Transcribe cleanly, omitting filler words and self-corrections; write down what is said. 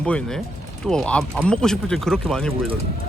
보이네. 또 안 먹고 싶을 땐 그렇게 많이 보이더니.